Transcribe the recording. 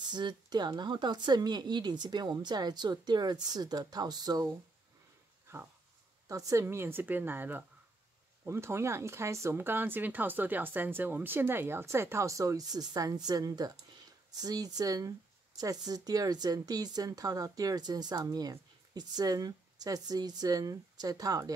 织掉，然后到正面衣领这边，我们再来做第二次的套收。好，到正面这边来了。我们同样一开始，我们刚刚这边套收掉3针，我们现在也要再套收一次3针的，织一针，再织第二针，第一针套到第二针上面，一针，再织一针，再套两。